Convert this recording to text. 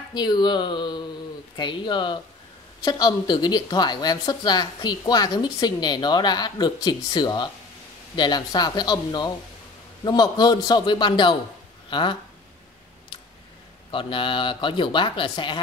Như cái chất âm từ cái điện thoại của em xuất ra khi qua cái mixing này nó đã được chỉnh sửa để làm sao cái âm nó mộc hơn so với ban đầu. Đó. Còn có nhiều bác là sẽ.